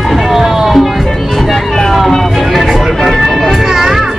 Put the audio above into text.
Oh, mírala.